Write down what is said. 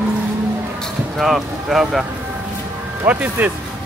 No, dobra. What is this?